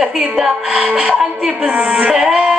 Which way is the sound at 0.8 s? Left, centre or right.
Right.